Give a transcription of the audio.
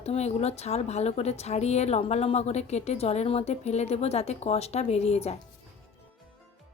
প্রথমে এগুলো ছাল ভালো করে ছাড়িয়ে লম্বা লম্বা করে কেটে জলের মধ্যে ফেলে দেবো, যাতে কষটা বেরিয়ে যায়।